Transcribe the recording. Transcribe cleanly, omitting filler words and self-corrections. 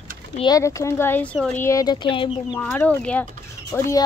ये देखें गाइस, और ये देखें बीमार हो गया और ये।